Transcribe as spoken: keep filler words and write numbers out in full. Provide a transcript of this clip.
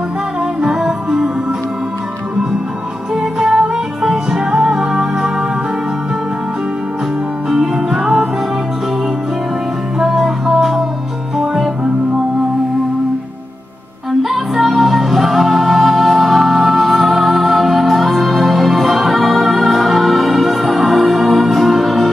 That I love you. Do you know it for sure? Do you know that I keep you in my heart forevermore? And that's all I love.